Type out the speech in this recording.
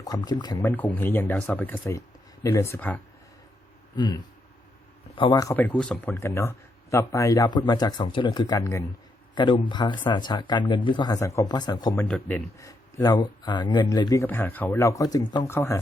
ความเข้มแข็งมั่นคงเห็นอย่างดาวเสาร์เป็นเกษตรในเรือนสุภะ เพราะว่าเขาเป็นคู่สมพลกันเนาะต่อไปดาวพุธมาจากสองเจ้าเรือนคือการเงิน กระดุมพระสาชะการเงินวิ่งเข้าหาสังคมเพราะสังคมมันโดดเด่น เราเงินเลยวิ่งเข้าไปหาเขา เราก็จึงต้องเข้าหา